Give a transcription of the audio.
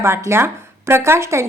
बाटल्या प्रकाश.